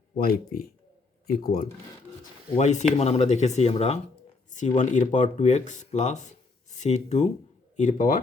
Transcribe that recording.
YP equal ওয়াইসির মান আমরা দেখেছি আমরা C1 ইর power 2x plus C2 ইর পাওয়ার।